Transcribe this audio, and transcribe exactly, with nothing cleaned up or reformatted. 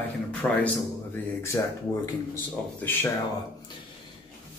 Make an appraisal of the exact workings of the shower.